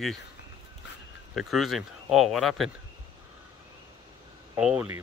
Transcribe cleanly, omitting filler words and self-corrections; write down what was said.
They're cruising. Oh, what happened? Holy